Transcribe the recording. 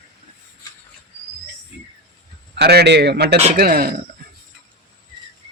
அரை அடி மட்டத்திற்கு.